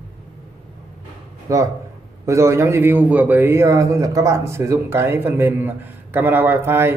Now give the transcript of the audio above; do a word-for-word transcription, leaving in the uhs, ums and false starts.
Rồi, vừa rồi nhóm review vừa mới hướng dẫn các bạn sử dụng cái phần mềm camera Wi-Fi.